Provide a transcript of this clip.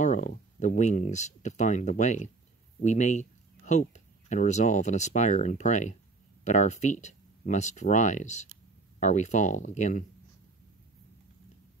Borrow the wings to find the way. We may hope and resolve and aspire and pray, but our feet must rise or we fall again.